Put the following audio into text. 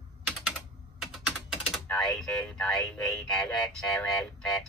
I think I make an excellent pet.